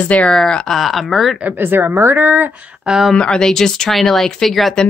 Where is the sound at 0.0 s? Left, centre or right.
Left.